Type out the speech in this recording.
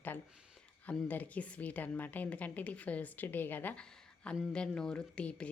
అందరికీ స్వీట్ అనమాట. ఎందుకంటే ఇది ఫస్ట్ డే కదా, అందరి నోరు తీపి.